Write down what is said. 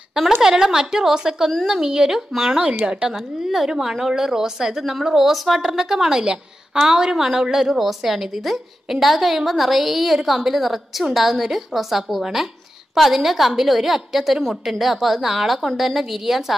നമ്മുടെ കയ്യിലുള്ള മറ്റു റോസക്കൊന്നും ഈ ഒരു മണമില്ല കേട്ടോ. നല്ലൊരു മണമുള്ള റോസ. ഇത് നമ്മൾ റോസ് വാട്ടറിന്റെ ഒക്കെ മണമില്ലേ, ആ ഒരു മണമുള്ള ഒരു റോസയാണിത്. ഇത് ഉണ്ടാക്കി കഴിയുമ്പോൾ നിറയെ ഒരു കമ്പിൽ നിറച്ചുണ്ടാകുന്ന ഒരു റോസാപ്പൂവാണേ. അപ്പോൾ അതിന്റെ കമ്പിൽ ഒരു അറ്റത്തൊരു മുട്ടുണ്ട്. അപ്പോൾ അത് നാളെ കൊണ്ട് തന്നെ വിരിയാൻ